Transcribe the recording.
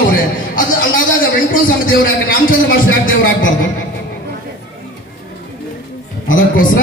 ಅವರೇ. ಅದು ಹಂಗಾದಾಗ ವೆಂಕಟರಮಣ ಸ್ವಾಮಿ ದೇವ್ರು ಯಾಕೆ, ರಾಮಚಂದ್ರ ಮಾಸ್ಟರ್ ಯಾಕೆ ದೇವ್ರು ಆಗ್ಬಾರ್ದು? ಅದಕ್ಕೋಸ್ಕರ.